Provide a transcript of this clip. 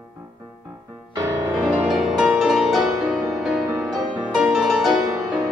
(no speech)